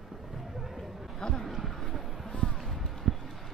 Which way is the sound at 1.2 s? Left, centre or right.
Left.